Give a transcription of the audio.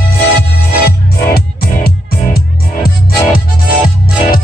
(no speech)